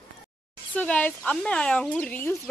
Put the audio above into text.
So guys, अब मैं आया हूँ रील्स।